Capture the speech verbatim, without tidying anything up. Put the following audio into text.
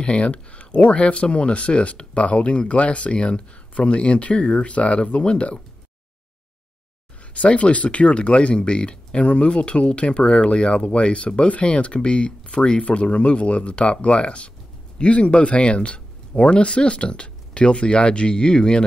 Hand or have someone assist by holding the glass in from the interior side of the window. Safely secure the glazing bead and removal tool temporarily out of the way so both hands can be free for the removal of the top glass. Using both hands or an assistant, tilt the I G U in.